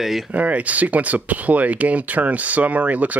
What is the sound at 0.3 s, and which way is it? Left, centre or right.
Speech, right.